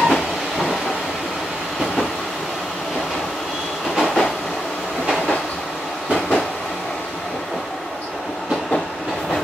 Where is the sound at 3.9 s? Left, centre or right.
Centre.